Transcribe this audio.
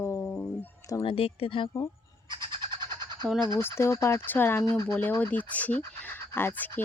তোমরা দেখতে থাকো, তোমরা বুঝতেও পারছো আর আমিও বলেও দিচ্ছি। আজকে।